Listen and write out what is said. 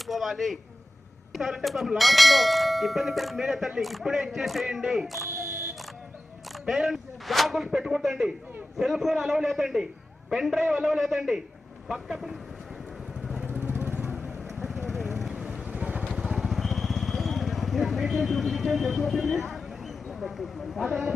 పోవాలి అంటే పాపం లాస్ట్ లో ఇబ్బంది పెడితే మీరే తల్లి, ఇప్పుడే ఇచ్చేసేయండి. పేరెంట్స్ గాగుల్స్ పెట్టుకుంటండి, సెల్ ఫోన్ అలవ లేదండి, పెన్ డ్రైవ్ అలవ లేదండి. పక్క.